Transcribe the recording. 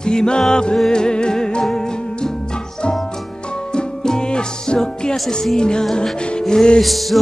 Última vez. Eso que asesina, eso.